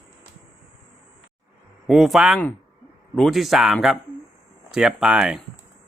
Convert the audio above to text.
หูฟัง รูที่ 3 ครับ เสียบไป